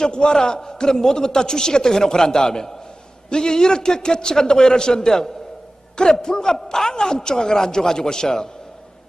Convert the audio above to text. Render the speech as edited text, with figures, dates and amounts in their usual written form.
구하라. 그럼 모든 것 다 주시겠다고 해놓고 난 다음에 이게 이렇게 개척한다고 애를 썼는데, 그래 불과 빵 한 조각을 안 줘가지고서.